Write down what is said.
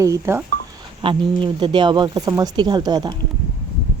इथं. आणि देवा बघा कसं मस्ती घालतोय आता.